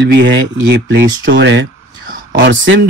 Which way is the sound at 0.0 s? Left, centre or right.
Right.